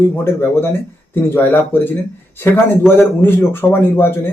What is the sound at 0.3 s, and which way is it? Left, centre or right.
A man's voice, left.